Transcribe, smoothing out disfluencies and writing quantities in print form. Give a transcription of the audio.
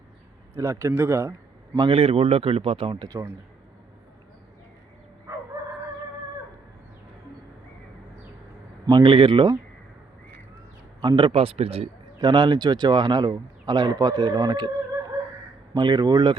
ఇలా కిందుగా మంగళగిరి ఊళ్ళోకి వెళ్ళిపోతూ ఉంటాయి చూడండి. మంగళగిరిలో under pass bridge, Tenali నుంచి వచ్చే వాహనాలు అలా వెళ్ళిపోతాయి లోనకి, మంగళగిరి ఊళ్ళోకి.